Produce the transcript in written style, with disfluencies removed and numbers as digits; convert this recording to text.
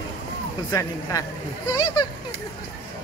Usa ni na.